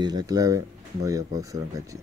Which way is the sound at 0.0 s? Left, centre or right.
Centre.